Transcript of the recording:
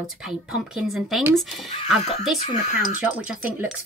To paint pumpkins and things. I've got this from the pound shop, which I think looks